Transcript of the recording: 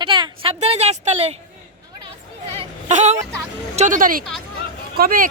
Tata, সাবধানে যাস তাহলে। 14 তারিখ কবে?